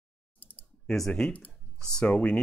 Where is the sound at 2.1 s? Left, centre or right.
Left.